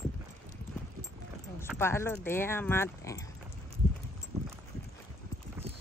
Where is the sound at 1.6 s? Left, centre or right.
Centre.